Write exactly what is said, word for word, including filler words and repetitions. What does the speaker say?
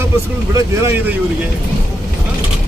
ಬಸ್ಗಳು ಬಿಡಕ್ಕೆ ಏನಾಗಿದೆ ಇವರಿಗೆ?